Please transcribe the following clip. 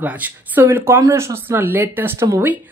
Raj. So వీళ్ళు combination వస్తున్న latest movie.